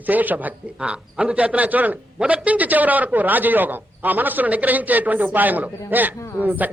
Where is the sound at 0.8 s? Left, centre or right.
Right.